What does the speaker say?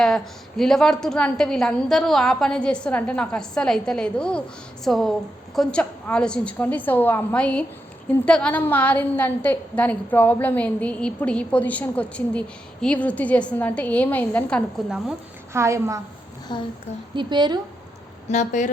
నిలబడుతుర్రు అంటే, వీళ్ళందరూ ఆ పనే చేస్తుర్రు అంటే నాకు అస్సలు అయితలేదు. సో కొంచెం ఆలోచించుకోండి. సో ఆ అమ్మాయి ఇంతగానం మారిందంటే దానికి ప్రాబ్లం ఏంది, ఇప్పుడు ఈ పొజిషన్కి వచ్చింది, ఈ వృత్తి చేస్తుందంటే ఏమైందని కనుక్కుందాము. హాయ్ అమ్మా. హాయ్ అక్క. నీ పేరు? నా పేరు.